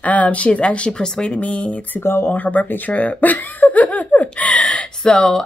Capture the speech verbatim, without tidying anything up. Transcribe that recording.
Um, she has actually persuaded me to go on her birthday trip. So